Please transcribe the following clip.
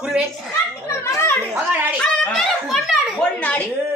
குருவே மகாநாடு பொன்னாடு.